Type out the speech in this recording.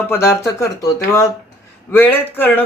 पदार्थ करतो तेव्हा वेळेत करणं.